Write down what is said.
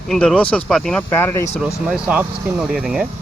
இந்த ரோசஸ் பார்த்தீங்கன்னா paradise rose மாதிரி சாஃப்ட் ஸ்கின் உடையதுங்க.